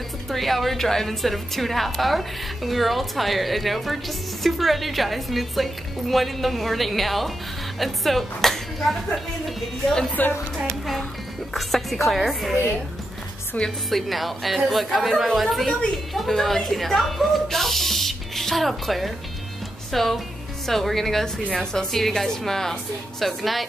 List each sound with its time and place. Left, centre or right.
0.3 s a woman's voice: centre
10.2 s speech: left
11.5 s a woman's voice: centre
13.8 s a woman's voice: centre